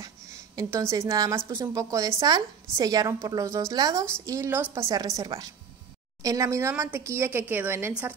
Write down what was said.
Entonces nada más puse un poco de sal, sellaron por los dos lados y los pasé a reservar. En la misma mantequilla que quedó en el sartén.